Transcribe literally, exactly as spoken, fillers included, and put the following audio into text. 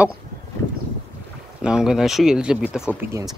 Now I'm gonna show you a little bit of obedience.